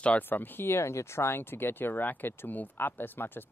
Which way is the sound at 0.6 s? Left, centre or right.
Left.